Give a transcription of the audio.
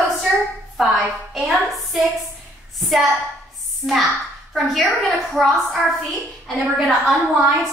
Coaster, 5 and 6, step, smack. From here, we're gonna cross our feet and then we're gonna unwind.